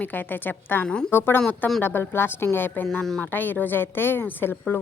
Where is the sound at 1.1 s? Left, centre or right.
Left.